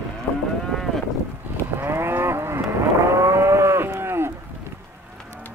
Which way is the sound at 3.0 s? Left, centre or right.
Right.